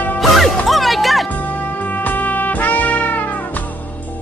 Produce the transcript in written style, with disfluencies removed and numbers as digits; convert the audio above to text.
Hoy! Oh my God!